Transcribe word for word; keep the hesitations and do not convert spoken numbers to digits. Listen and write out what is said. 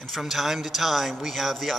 And from time to time, we have the